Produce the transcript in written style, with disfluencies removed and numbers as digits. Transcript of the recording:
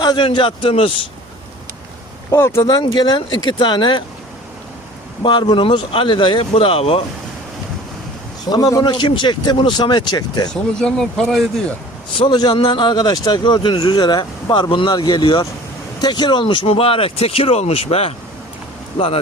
Az önce attığımız oltadan gelen iki tane barbunumuz Ali dayı, bravo. Ama bunu kim çekti? Bunu Samet çekti. Solucanlar para yedi ya. Solucandan arkadaşlar gördüğünüz üzere barbunlar geliyor. Tekir olmuş mübarek, tekir olmuş be. Lan.